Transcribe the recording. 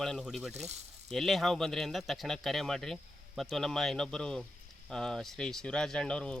ಹೊಡಿಬೇಡ್ರಿ. ಎಲ್ಲೇ ಹಾವು ಬಂದ್ರಿ ಅಂದ ತಕ್ಷಣ ಕರೆ ಮಾಡಿರಿ. ಮತ್ತು ನಮ್ಮ ಇನ್ನೊಬ್ಬರು ಶ್ರೀ ಶಿವರಾಜ್ ಅಣ್ಣವರು.